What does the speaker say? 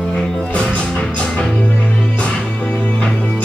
(no speech)